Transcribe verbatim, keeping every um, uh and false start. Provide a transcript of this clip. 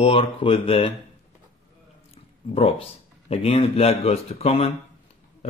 Work with the probes. Again, black goes to common.